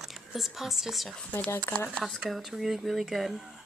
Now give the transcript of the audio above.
This pasta stuff my dad got at Costco. It's really, really good.